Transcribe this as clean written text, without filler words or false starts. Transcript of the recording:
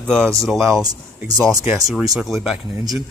Does it allows exhaust gas to recirculate back in the engine.